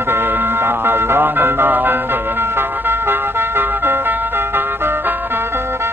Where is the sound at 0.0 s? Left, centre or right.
Right.